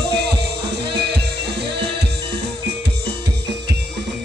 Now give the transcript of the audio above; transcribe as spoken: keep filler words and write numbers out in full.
(no speech)